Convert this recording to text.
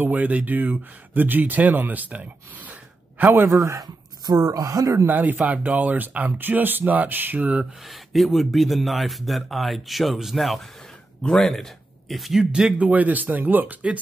The way they do the G10 on this thing. However, for $195, I'm just not sure it would be the knife that I chose. Now, granted, if you dig the way this thing looks, it's